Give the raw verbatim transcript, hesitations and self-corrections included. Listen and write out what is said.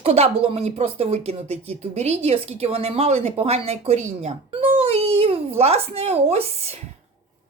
Шкода було мені просто викинути ті туберідії, оскільки вони мали непогане коріння. Ну і, власне, ось.